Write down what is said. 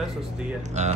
Sus tía.